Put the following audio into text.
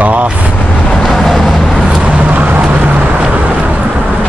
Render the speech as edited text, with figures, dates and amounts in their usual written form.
Off.